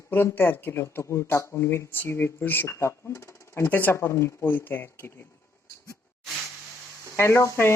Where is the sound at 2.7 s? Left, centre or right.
Left.